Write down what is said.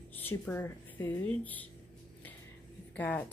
Superfoods. We've got